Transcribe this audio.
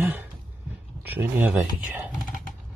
Czy nie wejdzie?